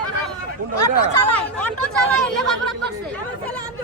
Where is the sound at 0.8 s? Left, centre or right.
Centre.